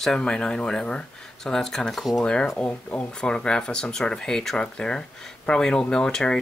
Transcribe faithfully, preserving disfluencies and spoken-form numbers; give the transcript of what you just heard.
Seven by nine, whatever. So that's kinda cool there. Old, old photograph of some sort of hay truck there. Probably an old military.